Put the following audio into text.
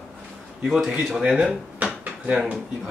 이거 되기 전에는 그냥 이